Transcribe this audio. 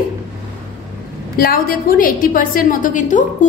লাউ দেখুন 80% মতো কিন্তু কুক।